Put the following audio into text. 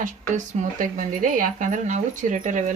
ಅಷ್ಟು ಸ್ಮೂತಾಗಿ ಬಂದಿದೆ. ಯಾಕಂದರೆ ನಾವು ಚಿರೋಟಿ ರವೆ.